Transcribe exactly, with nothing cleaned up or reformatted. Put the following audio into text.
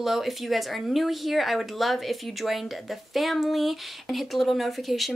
Below if you guys are new here. I would love if you joined the family and hit the little notification.